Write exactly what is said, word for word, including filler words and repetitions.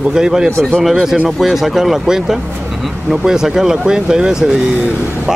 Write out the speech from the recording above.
Porque hay varias personas, a veces no puede sacar la cuenta, no puede sacar la cuenta, hay veces y